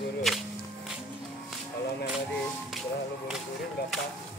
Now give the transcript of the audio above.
Kalau melodi terlalu buru-buru nggak pas.